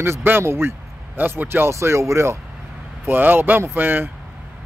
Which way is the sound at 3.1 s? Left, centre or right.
Right.